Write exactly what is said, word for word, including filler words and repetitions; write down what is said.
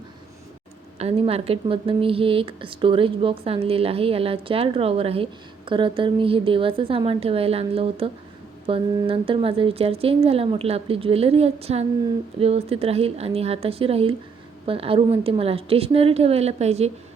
आणि मार्केटमधनं मी हे एक स्टोरेज बॉक्स आणलेला आहे. याला चार ड्रॉवर आहे. खरं तर मी हे देवाचं सामान ठेवायला आणलं होतं, पण नंतर माझा विचार चेंज झाला. म्हटलं आपली ज्वेलरी आज छान व्यवस्थित राहील आणि हाताशी राहील. पण आरू म्हणते मला स्टेशनरी ठेवायला पाहिजे.